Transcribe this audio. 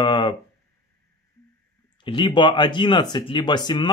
Либо 11, либо 17.